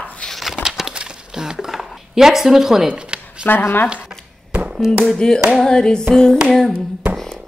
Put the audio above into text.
Так, як суруд хонед. Марҳамат. Буди орзуям.